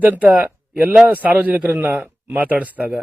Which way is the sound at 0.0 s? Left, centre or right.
Right.